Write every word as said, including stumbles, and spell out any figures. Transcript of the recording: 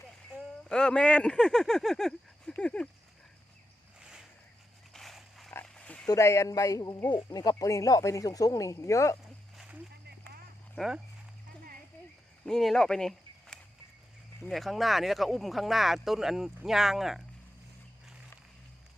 เออแม่น ตัวใดอันใบผู้นี่ก็นี่เลาะไปนี่สูงๆนี่เยอะ ฮะ นี่นี่เลาะไปนี่ เนี่ยข้างหน้านี่แล้วก็อุ้มข้างหน้าต้นอันยางอ่ะ